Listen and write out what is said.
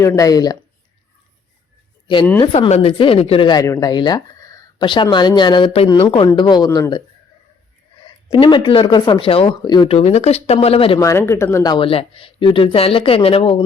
ഉണ്ടായില്ല. എന്നെ സംബന്ധിച്ച് എനിക്കൊരു കാര്യം ഉണ്ടായില്ല. പക്ഷെ എന്നാലും ഞാനതിപ്പോൾ ഇന്നും കൊണ്ടുപോകുന്നുണ്ട്. പിന്നെ മറ്റുള്ളവർക്കൊരു സംശയം, ഓ യൂട്യൂബിൽ നിന്നൊക്കെ ഇഷ്ടം പോലെ വരുമാനം കിട്ടുന്നുണ്ടാവും അല്ലേ, യൂട്യൂബ് ചാനലൊക്കെ എങ്ങനെ പോകുന്നു?